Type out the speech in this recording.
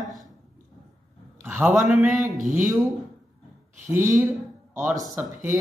हवन में घी, खीर और सफेद।